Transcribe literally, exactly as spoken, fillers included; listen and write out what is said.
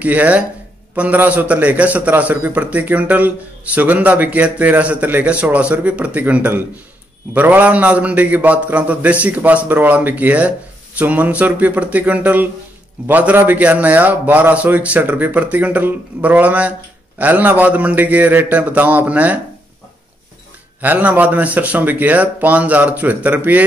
की है पंद्रह सौ से लेकर सत्रह सौ रुपये प्रति क्विंटल। सुगंधा बिकी है तेरह सौ से लेकर सोलह सौ रुपये प्रति क्विंटल। बरवाड़ा अनाज मंडी की बात करें तो देसी कपास बरवाड़ा में बिकी है चौवन सौ रुपये प्रति क्विंटल। बाजरा बिकी है नया बारह सौ इकसठ रुपये प्रति क्विंटल बरवाड़ा में। ऐलनाबाद मंडी के रेट बताऊं आपने, ऐलनाबाद में सरसों बिकी है पांच हजार चौहत्तर रुपये।